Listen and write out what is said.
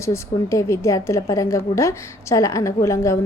చూసుకుంటే విద్యార్థుల పరంగా కూడా చాలా అనుకూలంగా ఉంది.